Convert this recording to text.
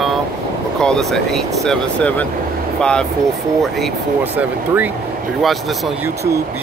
Or call us at 877-544-8473. If you're watching this on YouTube, be